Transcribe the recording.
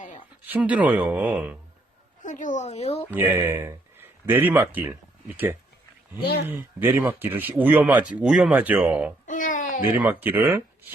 힘들어요. 힘들어요? 예. 내리막길. 이렇게. 네. 내리막길을 위험하죠. 네. 내리막길을.